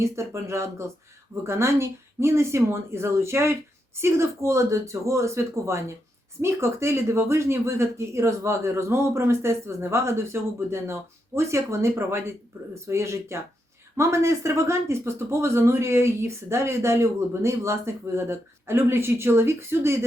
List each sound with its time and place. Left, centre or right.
0.0 s speech: right